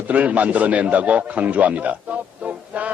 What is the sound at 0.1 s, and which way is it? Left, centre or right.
A man's voice, right.